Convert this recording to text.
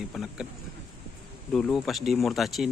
Peneket. Dulu pas di Murtaci.